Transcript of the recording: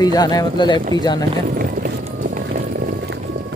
ही जाना है, मतलब लेफ्ट ही जाना है।